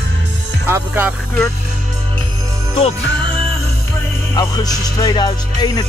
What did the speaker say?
APK gekeurd tot augustus 2021.